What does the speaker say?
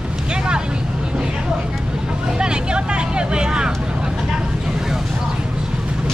结果因为，等下叫我等下叫话哈。